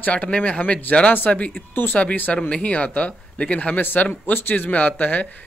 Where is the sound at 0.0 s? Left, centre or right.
Left.